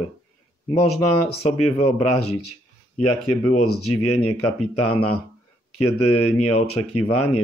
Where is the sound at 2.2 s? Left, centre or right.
Left.